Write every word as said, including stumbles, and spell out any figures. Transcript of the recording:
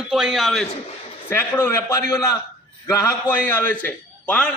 અહીં આવે છે, સેંકડો વેપારીઓના ગ્રાહકો અહીં આવે છે, પણ.